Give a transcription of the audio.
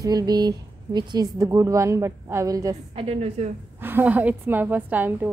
Will be which is the good one, but I will just, I don't know too. It's my first time to.